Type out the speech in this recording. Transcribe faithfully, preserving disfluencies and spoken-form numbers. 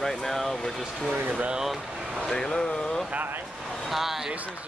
Right now, we're just touring around. Say hello. Hi. Hi. Jason's